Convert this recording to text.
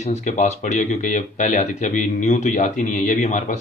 के पास पड़ी हो, क्योंकि ये पहले आती थी, अभी न्यू तो ये आती नहीं है। ये भी हमारे पास।